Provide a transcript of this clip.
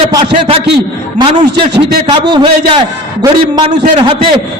পাশে থাকি। মানুষ যে শীতে কাবু হয়ে যায়, গরিব মানুষের হাতে।